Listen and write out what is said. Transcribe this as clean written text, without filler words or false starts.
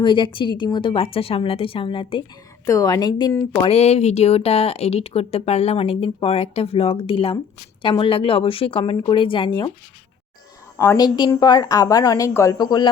হয়ে যাচ্ছি রীতিমতো বাচ্চা সামলাতে সামলাতে। তো অনেক দিন পরে ভিডিওটা এডিট করতে পারলাম, অনেক দিন পর একটা ভ্লগ দিলাম। কেমন লাগলো অবশ্যই কমেন্ট করে জানিও। অনেক দিন পর আবার অনেক গল্প করলাম।